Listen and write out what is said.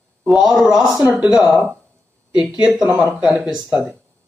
వారు రాసినట్టుగా ఈ కీర్తన మనకు కనిపిస్తుంది.